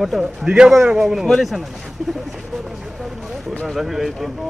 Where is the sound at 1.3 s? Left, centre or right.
Centre.